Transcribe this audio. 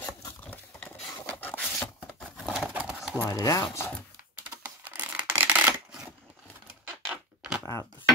Slide it out. Pop out the